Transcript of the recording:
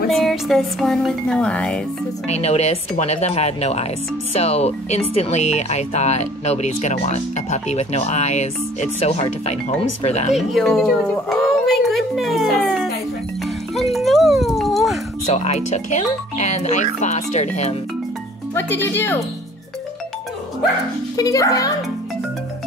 There's this one with no eyes. I noticed one of them had no eyes. So instantly I thought nobody's gonna want a puppy with no eyes. It's so hard to find homes for them. Look at you. Oh my goodness. Hello. So I took him and I fostered him. What did you do? Can you get down?